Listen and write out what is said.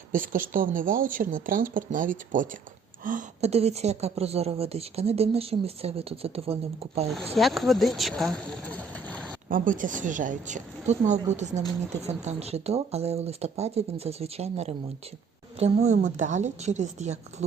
Безкоштовний ваучер на транспорт, навіть потяг. Подивіться, яка прозора водичка. Не дивно, що місцеві тут задоволенням купаються. Як водичка. Мабуть, освіжаюча. Тут мав бути знаменитий фонтан Жидо, але у листопаді він зазвичай на ремонті. Прямуємо далі через.